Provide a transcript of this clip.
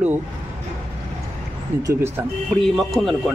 నేను చూపిస్తాను. ఇప్పుడు ఈ మొక్క ఉందనుకోండి.